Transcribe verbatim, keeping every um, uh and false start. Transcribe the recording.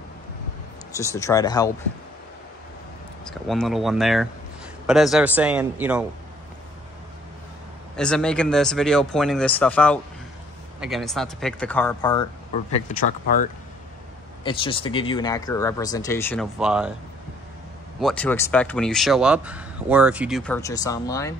just to try to help. It's got one little one there. But as I was saying, you know, as I'm making this video, pointing this stuff out, again, it's not to pick the car apart or pick the truck apart. It's just to give you an accurate representation of uh, what to expect when you show up or if you do purchase online.